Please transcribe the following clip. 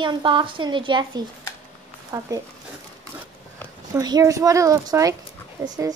Unboxing the Jeffie puppet. So here's what it looks like. This is